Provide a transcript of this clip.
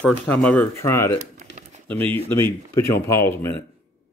First time I've ever tried it. Let me put you on pause a minute.